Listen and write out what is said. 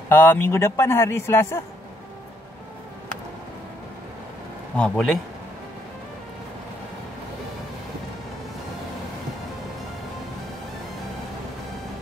Minggu depan hari Selasa? Boleh.